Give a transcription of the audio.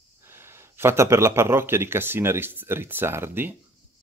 Fatta per la parrocchia di Cassina Rizzardi.